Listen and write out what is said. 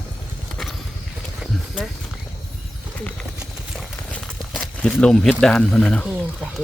นะ เห็ดลมเห็ดดานเพิ่นน่ะเนาะ แม่นจ้ะ